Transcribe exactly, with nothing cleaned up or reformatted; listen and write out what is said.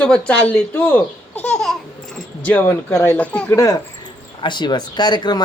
सोबत चालली तू जेवण करायला तिकडं. अशी बस कार्यक्रम.